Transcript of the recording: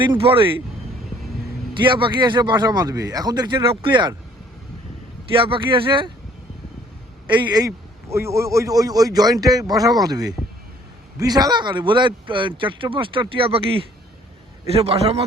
দিন পরে টিয়া পাখি এসে বাসা বাঁধবে। এখন দেখছেন সব ক্লিয়ার। টিয়া পাখি এসে এই এই ওই ওই ওই ওই ওই জয়েন্টে বাসা বাঁধবে বিশাল আকারে, বোধ হয় 4টে 5টা টিয়া পাখি এসে বাসা।